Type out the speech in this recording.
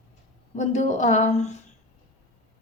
ಒಂದು.